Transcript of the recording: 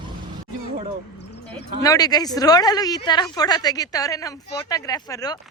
ನೋಡಿ ಗೈಸ್, ರೋಡಲ್ಲೂ ಈ ತರ ಫೋಟೋ ತೆಗಿತವ್ರೆ ನಮ್ ಫೋಟೋಗ್ರಾಫರು.